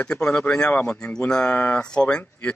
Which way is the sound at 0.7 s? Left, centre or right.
Left.